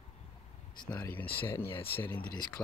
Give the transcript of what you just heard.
It's not even setting yet. Set into this